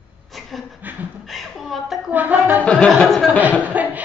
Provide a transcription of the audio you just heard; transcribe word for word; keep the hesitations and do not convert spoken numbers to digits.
もう全く話題が飛びません。